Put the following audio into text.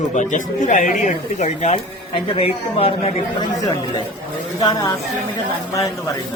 രൂപ. ജസ്റ്റ് ഒരു ID എടുത്തു കഴിഞ്ഞാൽ അതിന്റെ റേറ്റ് മാറുന്ന ഡിഫറൻസ് കണ്ടില്ലേ? ഇതാണ് ആർസിഎമ്മിന്റെ നന്മ എന്ന് പറയുന്നത്.